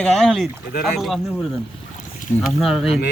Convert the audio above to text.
খালিদ। আপনি উপরে যান। আপনার।